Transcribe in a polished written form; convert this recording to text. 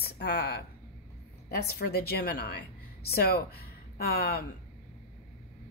That's for the Gemini. So,